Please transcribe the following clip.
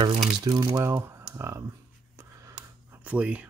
Everyone's doing well. Hopefully